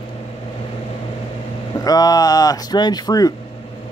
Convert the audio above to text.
Strange Fruit.